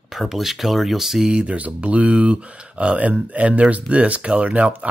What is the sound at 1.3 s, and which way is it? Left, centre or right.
Speech, right.